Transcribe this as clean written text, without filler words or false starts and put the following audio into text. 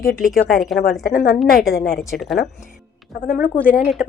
ഇഡ്ഡലിക്കൊക്കെ അരയ്ക്കണ പോലെ തന്നെ നന്നായിട്ട് തന്നെ അരച്ചെടുക്കണം. അപ്പോൾ നമ്മൾ കുതിരാനിട്ട്.